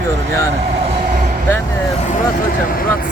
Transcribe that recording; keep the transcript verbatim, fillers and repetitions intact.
Yani. Ben e, Murat Hoca, Murat.